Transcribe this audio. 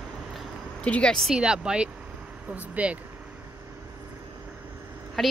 Did you guys see that bite? It was big. How do